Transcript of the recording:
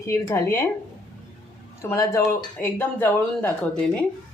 खीर झाली आहे. तुम्हाला एकदम जवळून दाखवते मी.